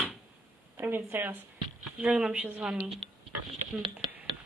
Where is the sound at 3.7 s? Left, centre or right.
Right.